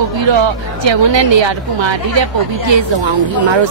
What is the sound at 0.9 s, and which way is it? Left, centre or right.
A woman's voice, right.